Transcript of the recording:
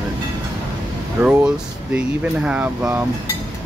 Rolls. They even have